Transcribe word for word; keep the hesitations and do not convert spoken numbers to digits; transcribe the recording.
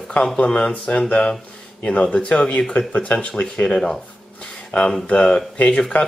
Compliments, and uh, you know, the two of you could potentially hit it off. Um, the Page of Cups.